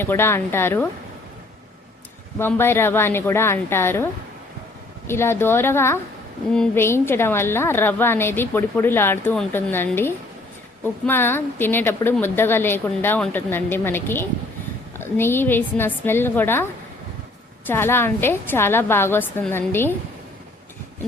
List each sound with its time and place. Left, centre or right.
0.0 s a woman's voice: centre
2.4 s a woman's voice: centre
17.7 s a woman's voice: centre